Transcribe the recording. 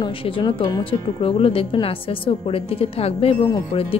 সেজন্য তরমুজের টুকরোগুলো দেখবেন আস্তে আস্তে ওপরের দিকে থাকবে এবং ওপরের দিক।